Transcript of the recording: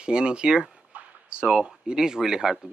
In here, so it is really hard to